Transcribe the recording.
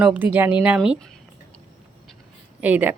অবধি জানি না আমি। এই দেখো।